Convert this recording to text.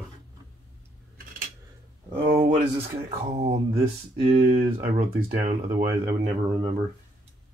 Oh, what is this guy called? This is, I wrote these down, otherwise I would never remember.